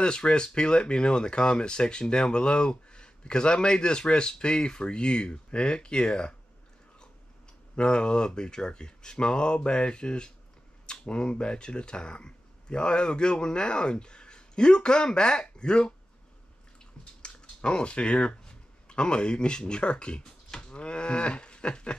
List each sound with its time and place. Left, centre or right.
0.0 s speech: left
7.7 s speech: left
17.2 s speech: left
20.2 s livestock: centre
20.7 s cattle: left